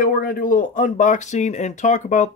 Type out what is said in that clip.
We're going to do a little unboxing and talk about